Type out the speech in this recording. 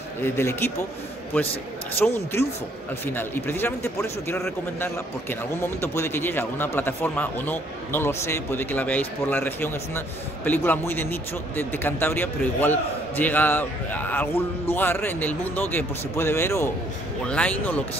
Del equipo, pues son un triunfo al final. Y precisamente por eso quiero recomendarla, porque en algún momento puede que llegue a alguna plataforma o no, no lo sé, puede que la veáis por la región. Es una película muy de nicho de Cantabria, pero igual llega a algún lugar en el mundo que pues se puede ver o online o lo que sea.